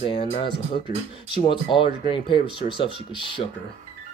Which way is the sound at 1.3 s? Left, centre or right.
Centre.